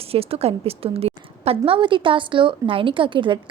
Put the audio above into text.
చేస్తూ కనిపిస్తుంది. పద్మావతి టాస్క్లో నైనికకి రెడ్.